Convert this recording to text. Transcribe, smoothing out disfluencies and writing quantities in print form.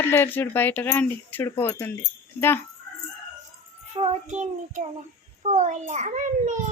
లేరు చూడు బయట, రండి. చూడు పోతుంది దా. పోతుంది. పోలా మమ్మీ.